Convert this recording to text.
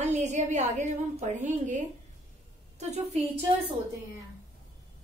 मान लीजिए अभी आगे जब हम पढ़ेंगे तो जो फीचर्स होते हैं।